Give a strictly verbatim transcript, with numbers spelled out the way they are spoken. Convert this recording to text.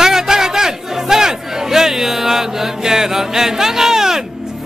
Tangan, tangan, tangan, tangan. Eh, tangan.